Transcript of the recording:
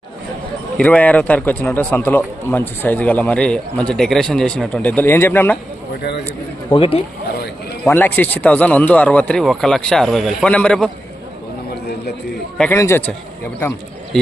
26వ తారీఖు వచ్చినట్టు సంతలో మంచి సైజు గల మరి మంచి డెకరేషన్ చేసినటువంటి ఎద్దులు. ఏం చెప్పినా? ఒకటి 1,60,000, 1 60, 1,60,000. ఫోన్ నెంబర్ రేపు. ఎక్కడి నుంచి వచ్చారు?